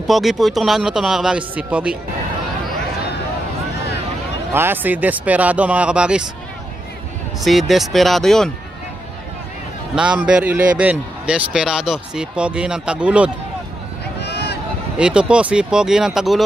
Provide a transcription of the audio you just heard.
Pogi po itong nano na to mga kabagis, si Pogi. Ah, si Desperado mga kabagis. Si Desperado yon. Number 11, Desperado. Si Pogi ng Tagulod. Ito po si Pogi ng Tagulod.